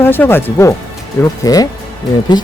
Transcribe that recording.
하셔가지고 이렇게.